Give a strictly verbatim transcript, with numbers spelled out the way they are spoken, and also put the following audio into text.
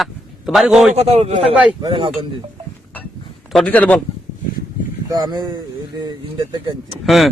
তো বাড়ি কই? ভাই। তোর দিতে বল। তো আমি ইন্ডিয়া থেকে আনছি। হ্যাঁ।